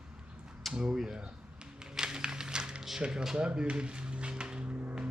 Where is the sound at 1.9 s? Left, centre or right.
Centre.